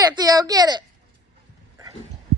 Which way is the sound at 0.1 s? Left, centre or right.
Centre.